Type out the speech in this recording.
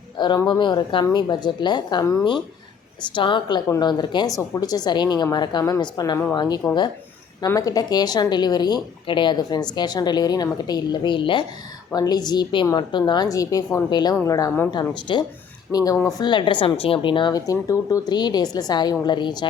ரொம்பவுமே ஒரு கம்மி பட்ஜெட்டில், கம்மி ஸ்டாக்கில் கொண்டு வந்திருக்கேன். ஸோ பிடிச்ச சாரியை நீங்கள் மறக்காமல் மிஸ் பண்ணாமல் வாங்கிக்கோங்க. நம்மக்கிட்ட cash on delivery கிடையாது friends. Cash on delivery நம்மக்கிட்ட இல்லவே இல்லை. ஒன்லி ஜிபே மட்டும்தான். ஜிபே, ஃபோன்பேயில் உங்களோட அமௌண்ட் அனுப்பிச்சிட்டு நீங்கள் உங்கள் ஃபுல் அட்ரஸ் அனுப்பிச்சிங்க அப்படின்னா within 2 to 3 டேஸில் சாரீ உங்களை ரீச்.